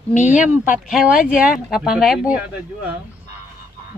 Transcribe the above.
Mie-nya 4 keo aja, 8.000. Ada jual.